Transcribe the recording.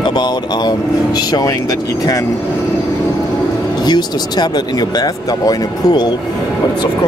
About showing that you can use this tablet in your bathtub or in your pool, but it's of course.